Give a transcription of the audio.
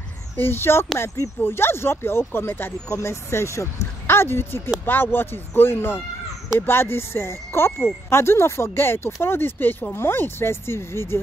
E shock my people. Just drop your own comment at the comment section. How do you think about what is going on about this couple? And do not forget to follow this page for more interesting videos.